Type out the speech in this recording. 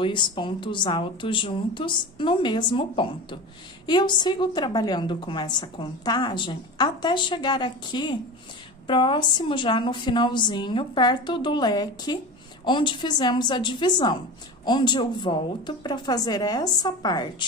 Dois pontos altos juntos no mesmo ponto. E eu sigo trabalhando com essa contagem até chegar aqui, próximo já no finalzinho, perto do leque, onde fizemos a divisão, onde eu volto pra fazer essa parte.